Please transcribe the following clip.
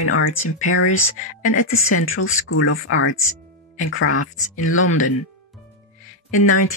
Arts in Paris and at the Central School of Arts and Crafts in London. In